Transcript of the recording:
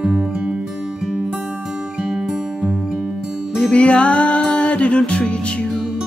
Maybe I didn't treat you.